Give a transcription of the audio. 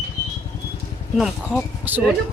ขนมครกสูตร